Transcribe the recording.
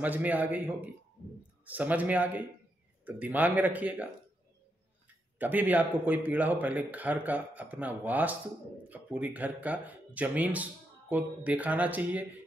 समझ में आ गई होगी। समझ में आ गई तो दिमाग में रखिएगा, कभी भी आपको कोई पीड़ा हो पहले घर का अपना वास्तु और पूरी घर का जमीन को दिखाना चाहिए।